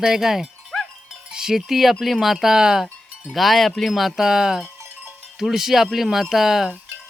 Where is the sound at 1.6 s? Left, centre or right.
Centre.